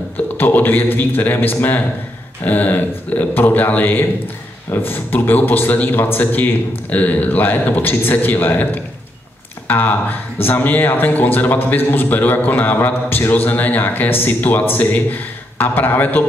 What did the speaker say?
To odvětví, které my jsme prodali v průběhu posledních 20 let nebo 30 let. A za mě já ten konzervativismus beru jako návrat k přirozené nějaké situaci a právě to.